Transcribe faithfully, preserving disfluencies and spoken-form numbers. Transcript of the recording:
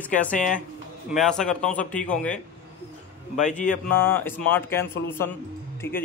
कैसे हैं? मैं आशा करता हूँ सब ठीक होंगे। भाई जी अपना smart can solution, ठीक है।